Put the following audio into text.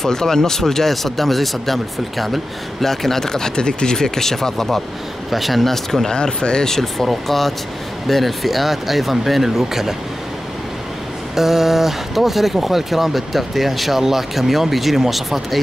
Full. طبعا النصف الجاي صدامه زي صدام ال full كامل، لكن أعتقد حتى ذيك تجي فيها كشافات ضباب، فعشان الناس تكون عارفه إيش الفروقات بين الفئات، أيضا بين الوكلاء. طولت عليكم اخواني الكرام بالتغطيه، ان شاء الله كم يوم بيجيني مواصفات.